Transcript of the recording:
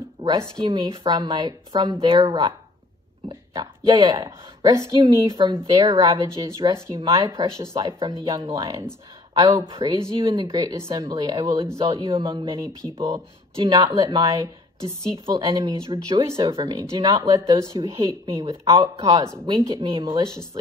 Rescue me from their Rescue me from their ravages. Rescue my precious life from the young lions. I will praise you in the great assembly. I will exalt you among many people. Do not let my deceitful enemies rejoice over me. Do not let those who hate me without cause wink at me maliciously.